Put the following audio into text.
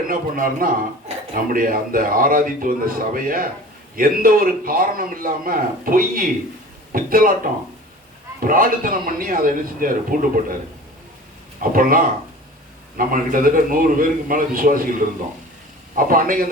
என்ன பண்ணார்னா, நம்முடைய அந்த ஆராதித்து வந்த சபையை எந்த ஒரு காரணம் இல்லாம பொய், பித்தலாட்டம், பிராடுத்தனம் பண்ணி அதை என்ன செஞ்சாரு? பூட்டு போட்டார். அப்பெல்லாம் நம்ம கிட்டத்தட்ட 100 பேருக்கு மேலே விசுவாசிகள் இருந்தோம். அப்போ அன்னைக்கு அந்த